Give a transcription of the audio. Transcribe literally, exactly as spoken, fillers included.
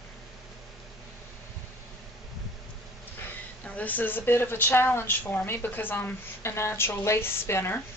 Now this is a bit of a challenge for me because I'm a natural lace spinner.